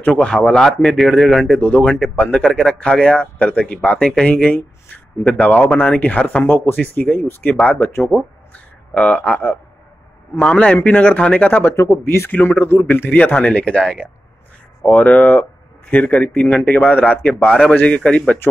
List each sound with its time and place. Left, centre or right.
0.0 s a man's voice: centre
1.6 s speech: left
6.4 s speech: left
8.1 s speech: centre
8.9 s a man's voice: left
13.2 s speech: left